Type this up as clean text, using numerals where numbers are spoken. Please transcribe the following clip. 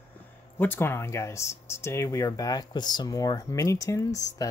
What's going on, guys? Today we are back with some more Minitins.